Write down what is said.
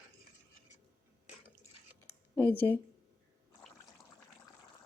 এই যে।